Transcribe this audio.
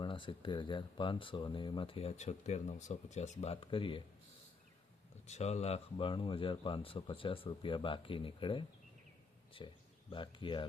69,500 અને એમાંથી આ 76,950 બાદ કરીએ તો 6,92,550 રૂપિયા બાકી નીકળે છે, બાકી આવે.